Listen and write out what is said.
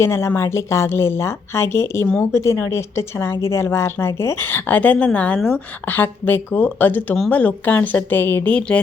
ಏನೆಲ್ಲ ಮಾಡಲಿಕ್ಕೆ ಆಗಲಿಲ್ಲ. ಹಾಗೆ ಈ ಮೂಗುತಿ ನೋಡಿ ಎಷ್ಟು ಚೆನ್ನಾಗಿದೆ ಅಲ್ವಾ ಅರ್ನಾಗೆ, ಅದನ್ನು ನಾನು ಹಾಕಬೇಕು. ಅದು ತುಂಬ ಲುಕ್ ಕಾಣಿಸುತ್ತೆ ಇಡೀ ಡ್ರೆಸ್.